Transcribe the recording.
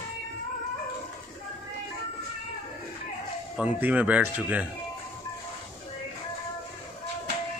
पंक्ति में बैठ चुके हैं।